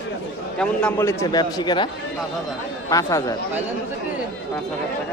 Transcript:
কেমন দাম বলেছে ব্যবসায়িকেরা? 5,000। 5,000 টাকা।